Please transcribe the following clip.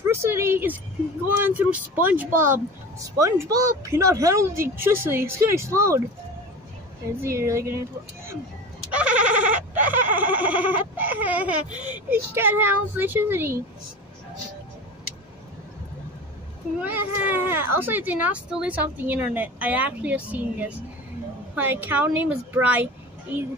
Electricity is going through SpongeBob. SpongeBob cannot handle the electricity. It's gonna explode. Is he really gonna explode? It can't handle electricity. Also, I did not steal this off the internet. I actually have seen this. My account name is Bry.